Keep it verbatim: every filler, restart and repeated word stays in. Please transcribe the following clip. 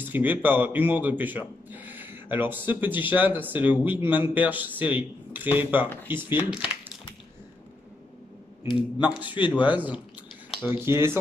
Distribué par Humour de Pêcheur. Alors ce petit shad, c'est le Wingman Perch série, créé par Isfield, une marque suédoise euh, qui est